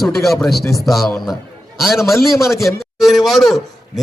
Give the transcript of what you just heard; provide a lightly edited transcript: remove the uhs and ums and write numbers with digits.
సూటిగా ప్రశ్నిస్తా ఉన్నా. ఆయన మళ్ళీ మనకి ఎమ్మెల్యే వాడు.